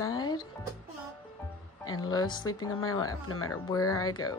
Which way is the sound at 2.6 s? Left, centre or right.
Left.